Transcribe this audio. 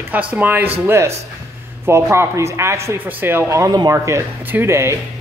Customized list of all properties actually for sale on the market today.